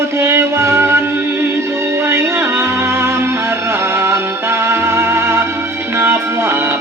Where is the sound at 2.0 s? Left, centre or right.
Right.